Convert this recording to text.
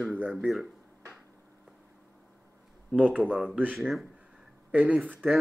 Şimdiden bir not olarak düşeyim. Eliften.